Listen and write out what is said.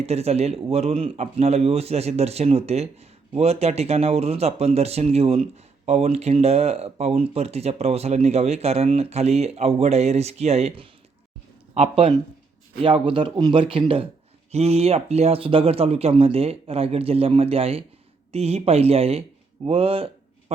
तरी चालेल. वरून आपणाला व्यवस्थित असे दर्शन होते व त्या ठिकाणावरूनच आपण दर्शन घेऊन पावनखिंड पाहून परतीच्या प्रवासाला निघावे, कारण खाली अवघड आहे, रिस्की आहे. आपण या अगोदर उंबरखिंड ही आपल्या सुधागड तालुक्यामध्ये रायगड जिल्ह्यामध्ये आहे, तीही पाहिली आहे व.